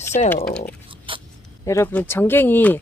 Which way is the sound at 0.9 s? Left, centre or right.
Right.